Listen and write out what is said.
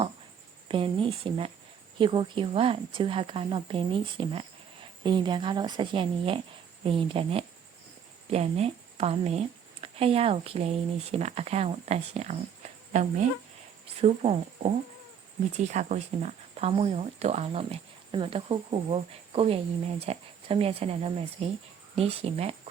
便にします。飛行機は18日の便にします。လေယာဉ်ပျံကတော့18ရက်နေ့ရဲ့လေယာဉ်ပျံနဲ့ပြန်နဲ့သွားမယ်။部屋をきれいにします。အခန်းကိုသန့်ရှင်းအောင်လုပ်မယ်။ズボンを短くします။ဘောင်းဘီကိုတိုအောင်လုပ်မယ်။အဲ့လိုတစ်ခုခုကိုကိုယ့်ရဲ့ရည်မှန်းချက်ဆုံးဖြတ်ချက်နဲ့လုပ်မယ်ဆိုရင်にします။